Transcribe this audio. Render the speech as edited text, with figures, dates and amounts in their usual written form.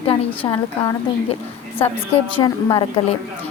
ഈ ചാനൽ കാണുന്നതെങ്കിൽ സബ്സ്ക്രൈബ് ചെയ്യാൻ മറക്കല്ലേ.